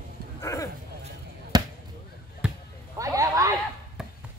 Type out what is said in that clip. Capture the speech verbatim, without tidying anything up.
Bay kìa, bay.